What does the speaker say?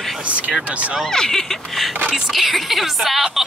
I scared myself. He scared himself.